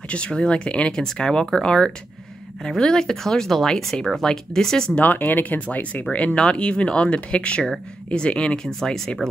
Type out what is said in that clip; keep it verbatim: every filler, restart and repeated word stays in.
I just really like the Anakin Skywalker art. And I really like the colors of the lightsaber. Like, this is not Anakin's lightsaber, and not even on the picture is it Anakin's lightsaber.